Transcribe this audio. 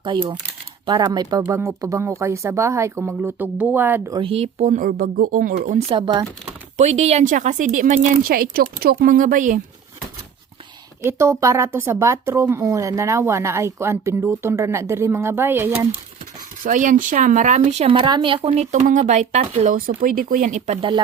Kayo para may pabango-pabango kayo sa bahay kung maglutog buwad or hipon or bagoong or unsa ba. Pwede yan siya kasi di man yan siya i-chok-chok, mga bay eh. Ito para to sa bathroom o nanawa na ay kuan pinduton ra na diri, mga bay. Ayan. So ayan siya, marami siya. Marami ako nito, mga bay, tatlo. So pwede ko yan ipadala.